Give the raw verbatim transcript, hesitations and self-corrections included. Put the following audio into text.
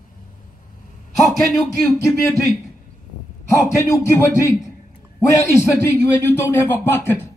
How can you give, give me a drink? How can you give a drink? Where is the drink when you don't have a bucket?